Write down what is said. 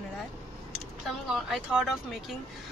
So I thought of making